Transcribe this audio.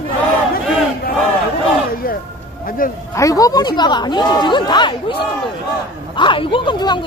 알고 보니까가 아니지. 저건 다 알고 있었던 거예요. 아, 알고 검증한 거예요.